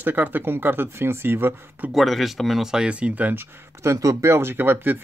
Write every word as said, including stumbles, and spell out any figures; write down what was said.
Esta carta como carta defensiva, porque o guarda-redes também não sai assim tantos. Portanto, a Bélgica vai poder.